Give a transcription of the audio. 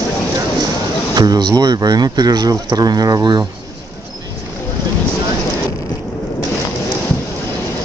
Повезло, и войну пережил, Вторую мировую.